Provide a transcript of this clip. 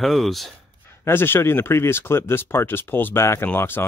Hose. As I showed you in the previous clip, this part just pulls back and locks on.